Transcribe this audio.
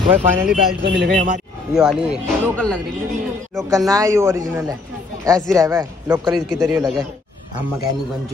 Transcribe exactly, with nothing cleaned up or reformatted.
भाई finally belt तो मिल गई हमारी, ये वाली लोकल लग रही है। लोकल ना है, ये ओरिजिनल है, ऐसी रहे भाई लोकल किधर ही लगे। हम मैकेनिक बन।